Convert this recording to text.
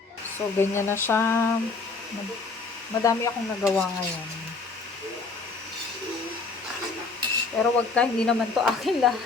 So, ganyan na siya. Madami akong nagawa ngayon. Pero wag ka, hindi naman to akin lahat.